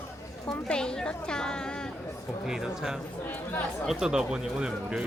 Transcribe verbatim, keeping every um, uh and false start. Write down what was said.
폼페이 도착. 폼페이 도착. 어쩌다 보니 오늘 무료.